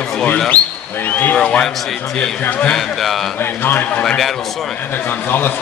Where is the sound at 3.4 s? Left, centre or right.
Left.